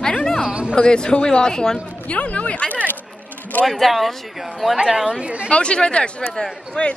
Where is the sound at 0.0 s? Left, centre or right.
Left.